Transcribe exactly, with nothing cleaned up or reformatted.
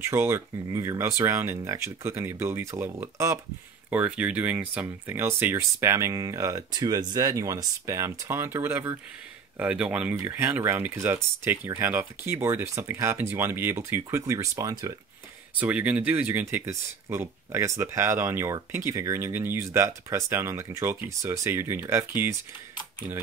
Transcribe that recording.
Control or move your mouse around and actually click on the ability to level it up. Or if you're doing something else, say you're spamming uh, two as Zed and you want to spam taunt or whatever, I uh, don't want to move your hand around because that's taking your hand off the keyboard. If something happens, you want to be able to quickly respond to it. So what you're gonna do is you're gonna take this little, I guess the pad on your pinky finger, and you're gonna use that to press down on the control key. So say you're doing your F keys, you know,